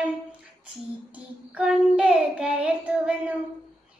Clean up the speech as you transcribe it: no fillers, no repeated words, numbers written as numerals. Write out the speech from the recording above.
ചീറ്റിക്കൊണ്ട് കയർത്തു വന്നു.